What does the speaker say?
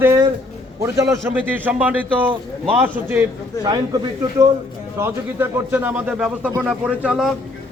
পরিচালক সমিতির সম্মানিত মহাসচিব শাহিন কবির টুটুল, সহযোগিতা করছেন আমাদের ব্যবস্থাপনা পরিচালক।